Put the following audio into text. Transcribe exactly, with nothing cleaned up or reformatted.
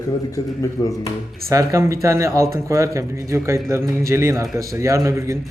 Serkan'a dikkat etmek lazım ya. Serkan bir tane altın koyarken bir video kayıtlarını inceleyin arkadaşlar. Yarın öbür gün.